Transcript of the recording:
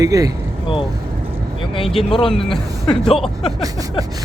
Eh. Oh. Yung engine mo ron, do.